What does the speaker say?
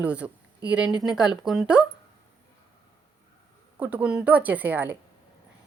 Loose, ఈ రెండింటిని కలుపుకుంటూ కుట్టుకుంటూ వచ్చేసేయాలి.